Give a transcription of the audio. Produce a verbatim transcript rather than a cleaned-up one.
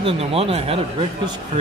Than the one I had at Breakfast.